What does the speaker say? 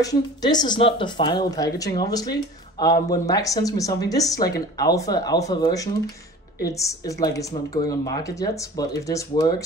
This is not the final packaging, obviously. When Max sends me something, this is like an alpha version. It's like it's not going on market yet, but if this works,